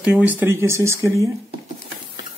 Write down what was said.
हो इस तरीके से इसके लिए।